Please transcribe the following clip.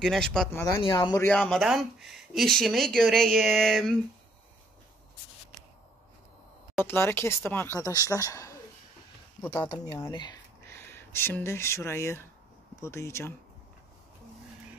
Güneş batmadan, yağmur yağmadan işimi göreyim. Otları kestim arkadaşlar. Budadım yani. Şimdi şurayı budayacağım.